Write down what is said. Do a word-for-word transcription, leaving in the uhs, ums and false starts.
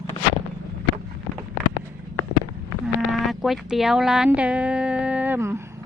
อ่าก๋วยเตี๋ยวร้านเดิม